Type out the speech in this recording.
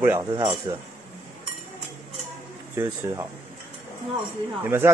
不了，这太好吃了，继续吃好。很好吃。你们是要。